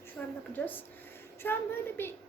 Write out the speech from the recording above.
Şu an ne yapacağız? Şu an böyle bir